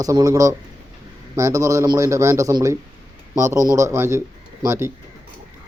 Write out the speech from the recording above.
അസംബ്ലിയും കൂടെ, മാറ്റെന്ന് പറഞ്ഞാൽ നമ്മളതിന്റെ മാറ്റ് അസംബ്ലിയും മാത്രം ഒന്നുകൂടെ വാങ്ങിച്ച് മാറ്റി.